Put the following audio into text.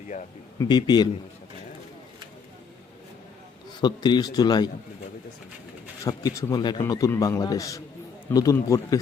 BPL 36 July, সব কিছু মিলে একটা নতুন বাংলাদেশ, নতুন বোর্ড।